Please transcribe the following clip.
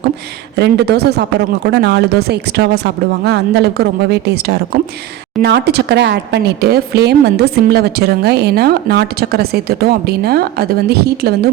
இருக்கும். 2 தோசை சாப்பிட்றவங்க கூட 4 தோசை எக்ஸ்ட்ராவாக சாப்பிடுவாங்க. அந்தளவுக்கு ரொம்பவே டேஸ்ட்டாக இருக்கும். நாட்டு சக்கரை ஆட் பண்ணிவிட்டு ஃப்ளேம் வந்து சிம்மில் வச்சுருங்க. ஏன்னா நாட்டு சக்கரை சேர்த்துட்டோம் அப்படின்னா அது வந்து ஹீட்டில் வந்து